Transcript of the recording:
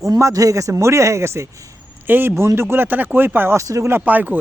উন্মাদ হয়ে গেছে, মরিয়া হয়ে গেছে। এই বন্দুকগুলো তারা কই পায়, অস্ত্রগুলো পায় কই?